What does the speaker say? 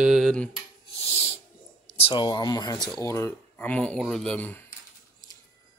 So I'm gonna have to order. I'm gonna order them.